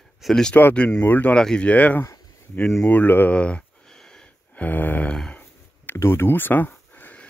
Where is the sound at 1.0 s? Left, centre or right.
Left.